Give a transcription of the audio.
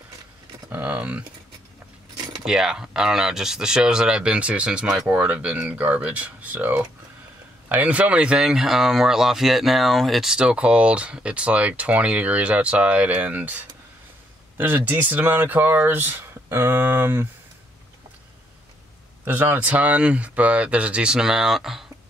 Yeah, I don't know. Just the shows that I've been to since Mike Ward have been garbage. So I didn't film anything. We're at Lafayette now. It's still cold. It's like 20 degrees outside, and there's a decent amount of cars. There's not a ton, but there's a decent amount.